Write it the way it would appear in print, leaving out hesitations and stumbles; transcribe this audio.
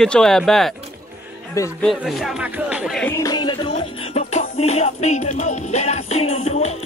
Get your ass back. Bitch bit me. He ain't mean to do it, but fuck me up even more that I seen him do it.